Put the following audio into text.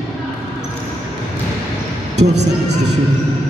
12 seconds to shoot.